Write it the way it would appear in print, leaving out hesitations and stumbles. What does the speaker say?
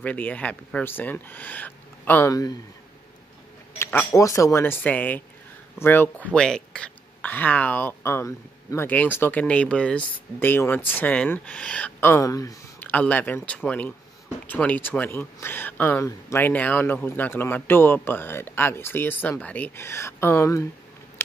Really a happy person. I also want to say real quick how my gang stalking neighbors, they on 10, 11, 20, 2020. Right now, I don't know who's knocking on my door, but obviously it's somebody.